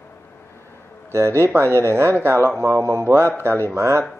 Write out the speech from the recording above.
Jadi panjenengan kalau mau membuat kalimat